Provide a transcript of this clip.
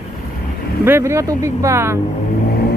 Be, bili ka tubig ba?